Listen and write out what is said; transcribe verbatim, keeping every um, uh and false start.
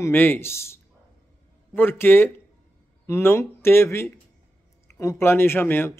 Mês, porque não teve um planejamento.